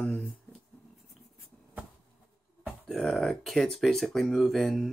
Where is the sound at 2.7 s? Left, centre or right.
Centre.